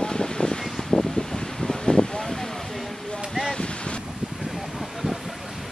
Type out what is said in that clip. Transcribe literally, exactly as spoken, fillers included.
Next.